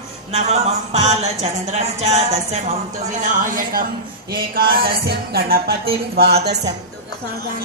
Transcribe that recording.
నవమం ఫాలచంద్రం చ దశమం తు వినాయకం ఏకాదశం గణపతిం ద్వాదశం తు.